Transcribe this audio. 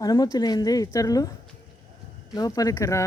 అనుమతి లేనిదే ఇతరులు లోపలికి.